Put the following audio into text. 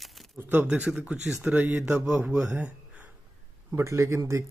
दोस्तों आप देख सकते हैं कुछ इस तरह ये दबा हुआ है, बट लेकिन देख।